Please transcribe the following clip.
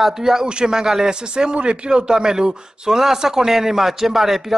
သူရဦးရွှေမန်းကလည်း စစ်ဆေးမှုတွေပြုလုပ်သွားမယ်လို့ ဇွန်လ18ရက်နေ့မှာကျင်းပတဲ့ပြည်